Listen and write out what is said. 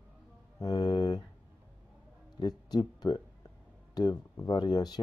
Les types de variations.